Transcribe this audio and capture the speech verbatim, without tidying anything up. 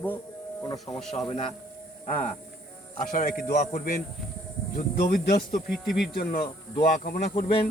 কোনো সমস্যা হবে না। হ্যাঁ, আশা রাখি দোয়া করবেন, যুদ্ধবিধ্বস্ত পৃথিবীর জন্য দোয়া কামনা করবেন।